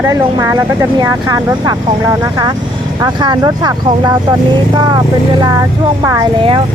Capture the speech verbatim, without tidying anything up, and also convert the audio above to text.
ได้ลงมาแล้วก็จะมีอาคารรถผักของเรานะคะ อาคารรถผักของเราตอนนี้ก็เป็นเวลาช่วงบ่ายแล้ว